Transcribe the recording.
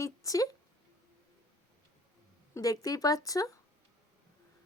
নিচ্ছি, দেখতেই পাচ্ছ।